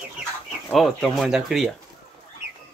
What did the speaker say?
Ó o tamanho da cria.